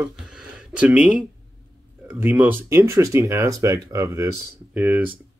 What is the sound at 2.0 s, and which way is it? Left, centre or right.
Speech, centre.